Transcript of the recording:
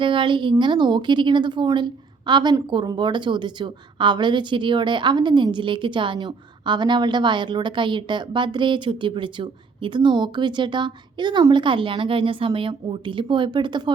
ഭദ്രകാളി ഇങ്ങനെ നോക്കിയിരിക്കണത് ഫോണിൽ? അവൻ കുറുമ്പോടെ ചോദിച്ചു. അവളൊരു ചിരിയോടെ അവന്റെ നെഞ്ചിലേക്ക് ചാഞ്ഞു. അവൻ അവളുടെ വയറിലൂടെ കൈയിട്ട് ഭദ്രയെ ചുറ്റിപ്പിടിച്ചു. ഇത് നോക്ക് വിച്ചേട്ടാ, ഇത് നമ്മൾ കല്യാണം കഴിഞ്ഞ സമയം ഊട്ടിയിൽ പോയപ്പോൾ എടുത്ത.